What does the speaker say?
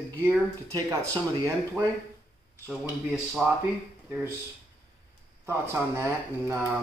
Gear to take out some of the endplay so it wouldn't be as sloppy. There's thoughts on that, and